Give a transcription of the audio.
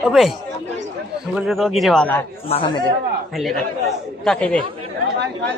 अबे बोले तो गिरे वाला है। मांगा मेरे पहले का क्या कहबे?